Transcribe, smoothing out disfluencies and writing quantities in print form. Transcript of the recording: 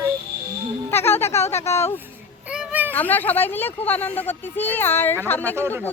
তাকাও তাকাও তাকাও। আমরা সবাই মিলে খুব আনন্দ করতেছি। আর সামনে কিন্তু।